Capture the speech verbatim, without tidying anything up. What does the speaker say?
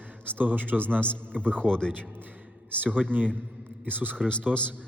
З того, що з нас виходить. Сьогодні Ісус Христос.